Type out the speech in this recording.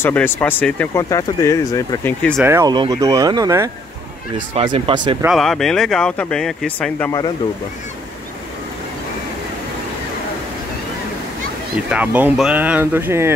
Sobre esse passeio tem o contato deles aí, para quem quiser ao longo do ano, né? Eles fazem passeio para lá, bem legal também aqui saindo da Maranduba. E tá bombando, gente.